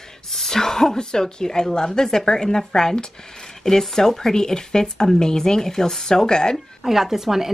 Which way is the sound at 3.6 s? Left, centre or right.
Centre.